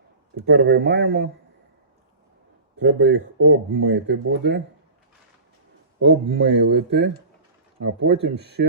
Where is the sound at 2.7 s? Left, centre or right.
Right.